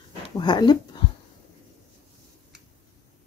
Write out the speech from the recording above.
وهقلب.